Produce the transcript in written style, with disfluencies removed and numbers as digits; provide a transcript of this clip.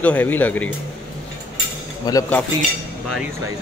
तो हैवी लग रही है, मतलब काफ़ी भारी स्लाइस।